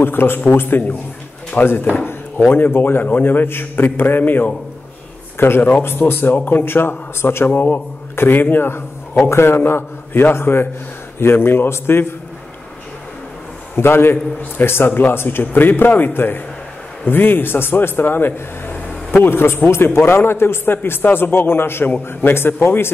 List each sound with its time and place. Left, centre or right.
0.0 s a man's voice: left
6.3 s speech: left
6.6 s a man's voice: left
7.4 s a man's voice: left
13.7 s a man's voice: left